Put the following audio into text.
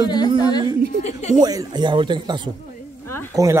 Huela. Ya, vuelta en el lazo. Con el